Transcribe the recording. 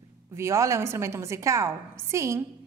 Viola é um instrumento musical? Sim.